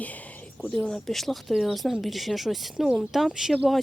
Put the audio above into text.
Куди вона пішла, хто його знає, більше щось. Ну, вон там ще бачу.